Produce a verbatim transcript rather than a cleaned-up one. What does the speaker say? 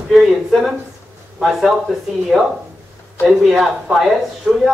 Experian Simmons, myself, the C E O. Then we have Fayez Shujaa.